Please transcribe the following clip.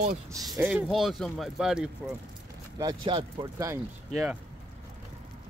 Eight holes on my body for got shot four times. Yeah.